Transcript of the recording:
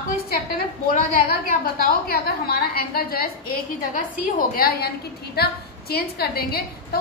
आपको इस चैप्टर में बोला जाएगा कि आप बताओ कि अगर हमारा एंगल जो है ए की जगह सी हो गया, यानी कि थीटा चेंज कर देंगे, तो।